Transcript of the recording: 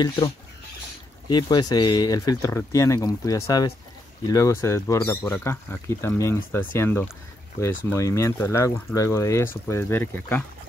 Filtro. Y pues el filtro retiene, como tú ya sabes, y luego se desborda por acá. Aquí también está haciendo pues movimiento el agua. Luego de eso puedes ver que acá.